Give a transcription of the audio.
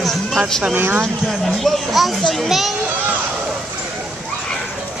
That's the man. That's the man.